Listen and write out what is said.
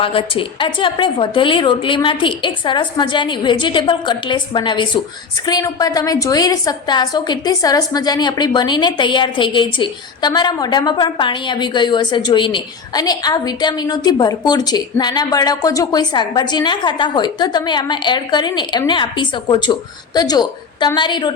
સ્વાગત છે. આજે આપણે વધેલી રોટલીમાંથી એક સરસ મજાની વેજીટેબલ કટલેસ બનાવીશું. સ્ક્રીન ઉપર તમે જોઈ શકતા હશો, કેટલી સરસ મજાની આપણી બનીને તૈયાર થઈ ગઈ છે. તમારા મોઢામાં પણ પાણી આવી ગયું હશે જોઈને અને આ વિટામિનોથી ભરપૂર છે. નાના બાળકો જો કોઈ શાકભાજી ના ખાતા હોય તો તમે આમાં એડ કરીને એમને આપી શકો છો. તો જો તમારી રોટલી.